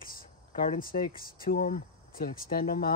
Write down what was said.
garden stakes to them to extend them out.